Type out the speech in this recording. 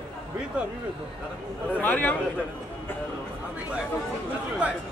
Mariam.